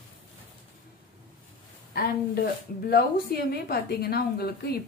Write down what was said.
And பிளவுஸையுமே பார்த்தீங்கன்னா உங்களுக்கு.